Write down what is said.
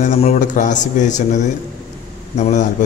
നമ്മളിവിടെ ക്രാസ് ഉപയോഗിച്ചിരുന്നത് നമ്മൾ 40.